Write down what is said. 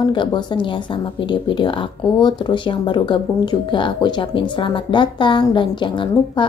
Gak bosen ya sama video-video aku. Terus yang baru gabung juga aku ucapin selamat datang, dan jangan lupa